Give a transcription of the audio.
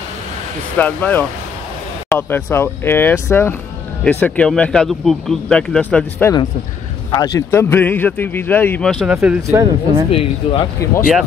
De cidade maior. Ó, pessoal, esse aqui é o mercado público daqui da cidade de Esperança. A gente também já tem vídeo aí mostrando a Feira de Esperança, né? Vídeo aqui mostrando. E a